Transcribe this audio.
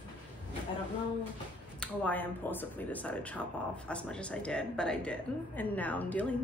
I don't know why I impulsively decided to chop off as much as I did, but I did, and now I'm dealing.